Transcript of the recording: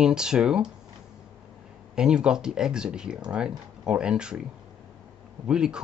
Into, and you've got the exit here, right? Or entry. Really cool.